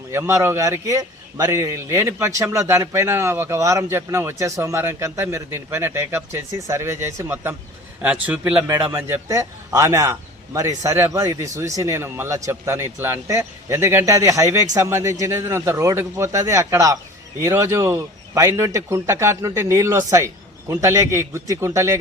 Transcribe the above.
MRO గారికి. మరి లేని పక్షంలో దానిపైన ఒక వారం చెప్పినా వచ్చే సోమవారం కంతా మీరు దీనిపైన టేకప్ చేసి సర్వే చేసి మొత్తం చూపిల్ల మేడం అని చెప్తే ఆమె మరి సరే అబ్బా ఇది చూసి నేను మళ్ళీ చెప్తాను ఇట్లా అంటే, ఎందుకంటే అది హైవేకి సంబంధించినది, అంత రోడ్డుకు పోతుంది. అక్కడ ఈరోజు పైనుండి కుంటకాటు నుండి నీళ్లు వస్తాయి కుంటలేకి, గుత్తి కుంటలేకి.